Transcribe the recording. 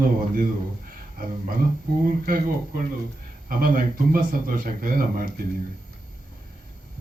ಒಂದಿದು ಅದು ಮನಃಪೂರ್ವಕವಾಗಿ ಒಪ್ಕೊಂಡು, ಅಮ್ಮ, ನಂಗೆ ತುಂಬ ಸಂತೋಷ ಆಗ್ತದೆ, ನಾನು ಮಾಡ್ತೀನಿ.